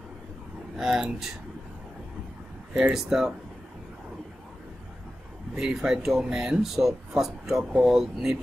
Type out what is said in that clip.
And here is the verified domain. So first of all, need